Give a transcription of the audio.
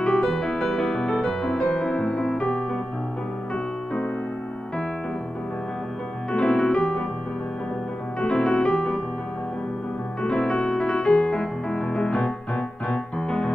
(no speech)